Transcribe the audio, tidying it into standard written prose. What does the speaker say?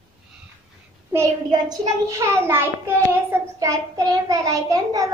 मेरी वीडियो अच्छी लगी है, लाइक करें, सब्सक्राइब करें, बेल आइकन दबाएं।